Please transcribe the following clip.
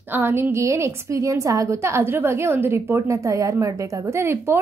ನಿಮ್ಗೆ ಏನು ಎಕ್ಸ್ಪೀರಿಯನ್ಸ್ ಆಗುತ್ತೋ ಅದ್ರ ಬಗ್ಗೆ ಒಂದು ರಿಪೋರ್ಟ್ನ ತಯಾರು ಮಾಡಬೇಕಾಗುತ್ತೆ. ರಿಪೋರ್ಟ್.